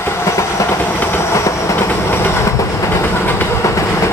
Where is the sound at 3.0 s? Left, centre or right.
Left.